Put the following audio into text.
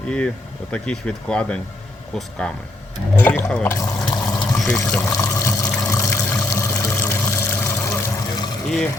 І отаких відкладень кусками. Поїхали, чистимо. І